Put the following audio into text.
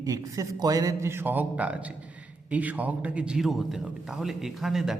X স্কোয়ারের যে সহগটা আছে, এই সহগটাকে জিরো হতে হবে। তাহলে এখানে দেখো।